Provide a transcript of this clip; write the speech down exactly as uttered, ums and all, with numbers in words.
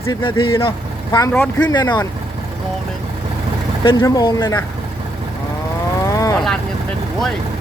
สิบนาทีเนาะความร้อนขึ้นแน่นอน ชั่วโมงหนึ่ง เป็นชั่วโมงเลยนะ อ๋อ พอรันกันเป็นโว้ย